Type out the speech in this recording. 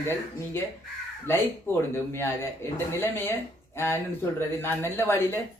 நீங்க லைக் போடுங்க. உண்மையாக எந்த நிலைமையை என்னன்னு சொல்றது, நான் நல்ல வழியில.